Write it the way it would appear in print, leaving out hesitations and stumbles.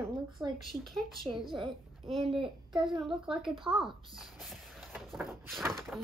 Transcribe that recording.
It looks like she catches it, and it doesn't look like it pops.